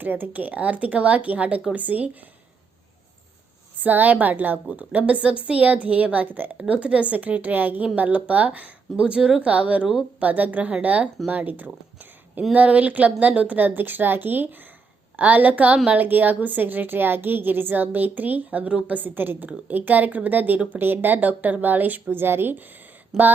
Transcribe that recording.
ಅದಕ್ಕೆ ಆರ್ಥಿಕವಾಗಿ ಹಣ ಕೊಡಿಸಿ ಸಹಾಯ ಮಾಡಲಾಗುವುದು ನಮ್ಮ ಸಂಸ್ಥೆಯ ಧ್ಯೇಯವಾಗಿದೆ. ನೂತನ ಸೆಕ್ರೆಟರಿಯಾಗಿ ಮಲ್ಲಪ್ಪ ಬುಜುರುಕ್ ಅವರು ಪದಗ್ರಹಣ ಮಾಡಿದರು. ಇನ್ನರ್ವಿಲ್ ಕ್ಲಬ್ನ ನೂತನ ಅಧ್ಯಕ್ಷರಾಗಿ ಆಲಕ ಮಳಗೆ ಹಾಗೂ ಸೆಕ್ರೆಟರಿಯಾಗಿ ಗಿರಿಜಾ ಮೇತ್ರಿ ಅವರು ಉಪಸ್ಥಿತರಿದ್ದರು. ಈ ಕಾರ್ಯಕ್ರಮದ ನಿರೂಪಣೆಯನ್ನ ಡಾಕ್ಟರ್ ಮಾಳೇಶ್ ಪೂಜಾರಿ.